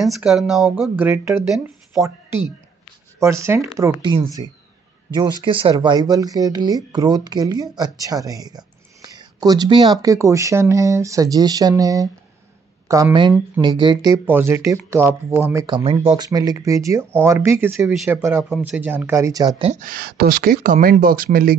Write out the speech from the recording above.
करना होगा greater than 40% protein से, जो उसके सर्वाइवल के लिए, ग्रोथ के लिए अच्छा रहेगा। कुछ भी आपके क्वेश्चन है, सजेशन है, comment, negative, positive, तो आप वो हमें कमेंट बॉक्स में लिख भेजिए। और भी किसी विषय पर आप हमसे जानकारी चाहते हैं तो उसके कमेंट बॉक्स में लिख।